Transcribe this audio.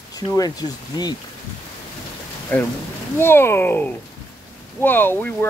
2 inches deep. And whoa, whoa, we were